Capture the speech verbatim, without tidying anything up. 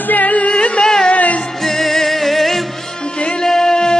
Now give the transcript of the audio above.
Gelmezdim dile.